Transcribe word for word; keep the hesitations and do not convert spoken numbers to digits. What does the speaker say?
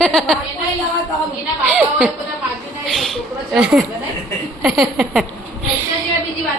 એના બાપાઓએ બધા માગ્યું નહીં તો છોકરો છે માગે નહીં. પૈસા સિવાય બીજી વાત.